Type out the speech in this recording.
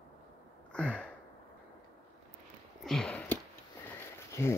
Okay.